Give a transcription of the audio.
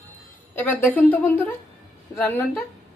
এবার দেখুন তো বন্ধুরা রান্নাটা।